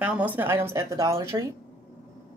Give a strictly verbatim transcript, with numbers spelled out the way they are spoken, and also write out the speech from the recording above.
Found most of the items at the Dollar Tree.